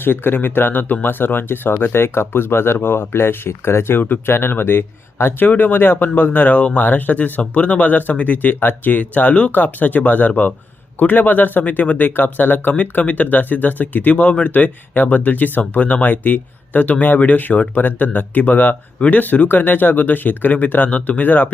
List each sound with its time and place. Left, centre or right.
0.0 s speech: left
18.9 s speech: centre
19.2 s speech: left